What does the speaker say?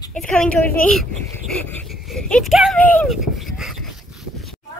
It's coming towards me. It's coming!